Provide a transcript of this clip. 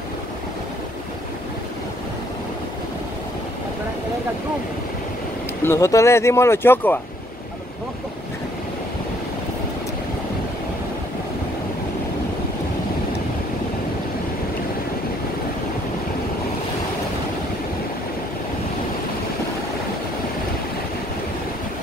Nosotros le decimos a los chocos. A los chocos.